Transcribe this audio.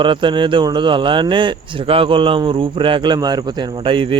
కొరత అనేది ఉండదు. అలానే శ్రీకాకుళం రూపురేఖలే మారిపోతాయి అనమాట. ఇది.